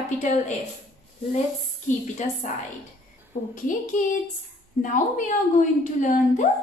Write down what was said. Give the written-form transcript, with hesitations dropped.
Capital F. Let's keep it aside. Okay kids, now we are going to learn the